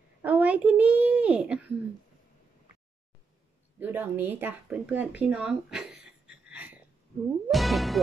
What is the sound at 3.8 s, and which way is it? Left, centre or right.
Speech, centre.